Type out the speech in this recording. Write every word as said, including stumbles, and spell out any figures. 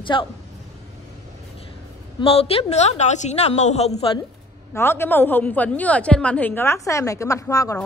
Chậu. Màu tiếp nữa đó chính là màu hồng phấn. Đó, cái màu hồng phấn như ở trên màn hình các bác xem này, cái mặt hoa của nó.